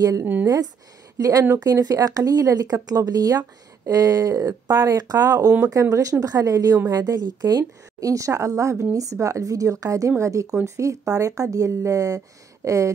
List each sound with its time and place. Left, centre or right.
0.2 s speech: right
1.1 s a woman's voice: right
5.6 s a woman's voice: right